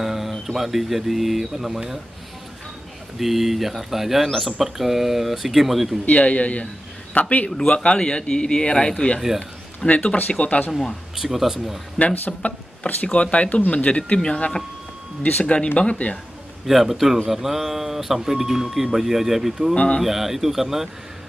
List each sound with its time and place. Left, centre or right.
0.0 s speech: centre
3.2 s speech: centre
6.0 s speech: left
7.4 s speech: left
10.7 s speech: centre
11.1 s speech: centre
12.3 s speech: left
15.4 s speech: left
16.6 s speech: centre
19.7 s speech: left
20.0 s speech: centre